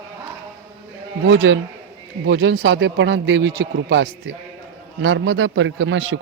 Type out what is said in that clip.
भोजन. भोजन साधेपणात देवीची कृपा असते. नर्मदा परिक्रमा.